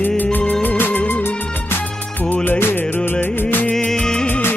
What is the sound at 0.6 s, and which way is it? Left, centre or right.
Music, left.